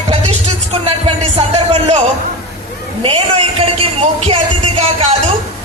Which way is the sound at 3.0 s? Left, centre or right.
Right.